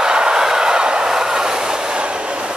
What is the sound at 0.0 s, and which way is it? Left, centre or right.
Train, centre.